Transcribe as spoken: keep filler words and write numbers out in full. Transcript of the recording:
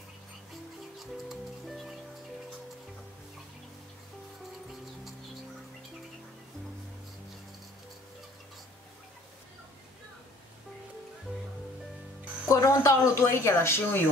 锅中倒入多一点的食用油。